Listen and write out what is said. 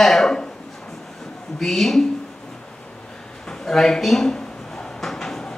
Have been writing.